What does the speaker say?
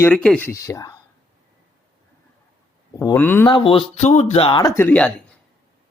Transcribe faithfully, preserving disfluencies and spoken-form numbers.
ఎరుకే శిష్య. ఉన్న వస్తువు జాడ తెలియాలి.